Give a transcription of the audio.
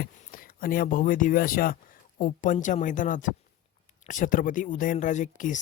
आणि या भव्य दिव्य अशा ओपनच्या मैदानात छत्रपती उदयनराजे.